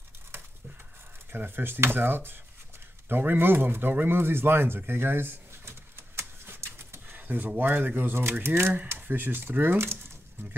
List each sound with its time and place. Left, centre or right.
1.3 s speech: right
4.0 s a sound: right
7.1 s speech: right
8.2 s speech: right